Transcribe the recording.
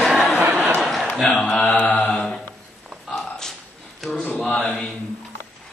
No, there was a lot. I mean,